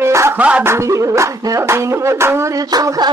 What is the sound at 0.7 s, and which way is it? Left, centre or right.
Music, right.